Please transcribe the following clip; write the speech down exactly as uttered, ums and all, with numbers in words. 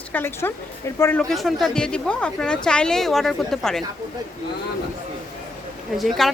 Collection. এরপরে লোকেশনটা দিয়ে দিব, আপনারা চাইলেই অর্ডার করতে পারেন। এই যে কালার।